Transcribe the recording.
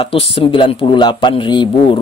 Rp198.000.